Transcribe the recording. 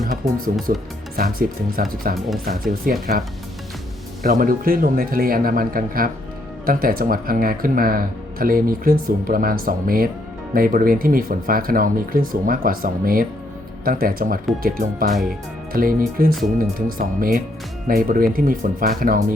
ณหภูมิสูงสุด 30-33 องศาเซลเซียสครับ เรามาดูคลื่นลมในทะเลอันดามันกันครับ ตั้งแต่จังหวัดพังงาขึ้นมา ทะเลมีคลื่นสูงประมาณ 2 เมตร ในบริเวณที่มีฝนฟ้าคะนองมีคลื่นสูงมากกว่า 2 เมตร ตั้งแต่จังหวัดภูเก็ตลงไป ทะเลมีคลื่นสูง 1-2 เมตร ในบริเวณที่มีฝนฟ้าคะนองมี